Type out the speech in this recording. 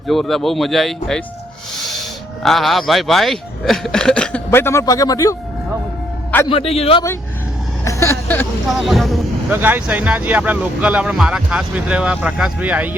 જોરદાર, બહુ મજા આવી ગાઈસ. હા હા, ભાઈ ભાઈ ભાઈ, તમારે પગે મટ્યું? આજ મટી ગયું હો ભાઈ. તો ગાઈસ, અહીંના જે આપણા લોકલ, આપણે મારા ખાસ મિત્ર એવા પ્રકાશભાઈ આવી.